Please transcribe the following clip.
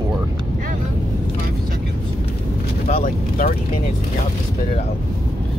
For? I don't know. 5 seconds. About like 30 minutes and y'all just spit it out.